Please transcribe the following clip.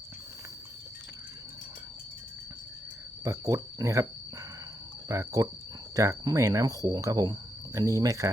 ปลากดนี่ครับ ปลากดจากแม่น้ำโขงครับผม อันนี้แม่ค้า